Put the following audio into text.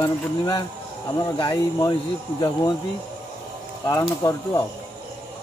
ପୂର୍ଣ୍ଣିମା ଆମର ଗାଈ ମଇଁଷି ପୂଜା ହୁଅନ୍ତି, ପାଳନ କରୁଛୁ ଆଉ।